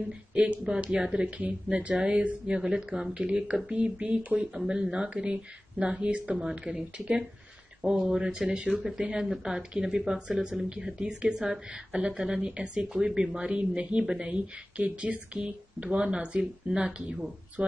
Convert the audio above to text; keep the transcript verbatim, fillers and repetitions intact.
एक बात याद रखें, नाजायज़ या गलत काम के लिए कभी भी कोई अमल ना करें, ना ही इस्तेमाल करें, ठीक है। और चलें शुरू करते हैं आज की नबी पाक सल्लल्लाहु अलैहि वसल्लम की हदीस के साथ। अल्लाह ताला ने ऐसी कोई बीमारी नहीं बनाई कि जिसकी दुआ नाजिल ना की हो।